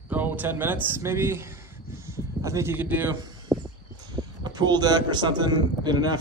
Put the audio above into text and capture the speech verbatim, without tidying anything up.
oh, ten minutes maybe. I think you could do a pool deck or something in an